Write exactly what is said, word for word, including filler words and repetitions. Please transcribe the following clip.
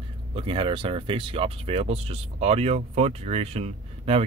Looking ahead at our center face, the options available such as audio, phone integration, navigation,